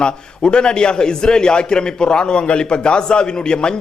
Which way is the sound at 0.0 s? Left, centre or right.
Left.